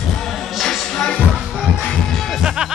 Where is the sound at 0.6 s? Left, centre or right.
Centre.